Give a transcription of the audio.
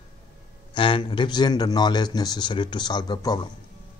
and represent the knowledge necessary to solve the problem.